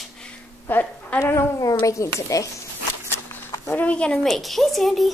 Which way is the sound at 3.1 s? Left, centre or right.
Left.